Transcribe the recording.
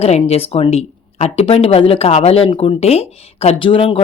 Grind చేసుకోండి. అరటిపండు బదులు కావాలి అనుకుంటే ఖర్జూరం.